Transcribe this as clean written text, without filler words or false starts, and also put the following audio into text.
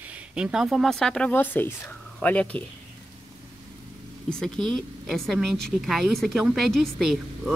Então, eu vou mostrar pra vocês. Olha aqui. Isso aqui é semente que caiu. Isso aqui é um pé de esterco.